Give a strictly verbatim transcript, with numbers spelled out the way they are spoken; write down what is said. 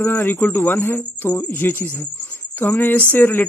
Equal to one है तो ये चीज़ है। तो हमने इससे रिलेटेड।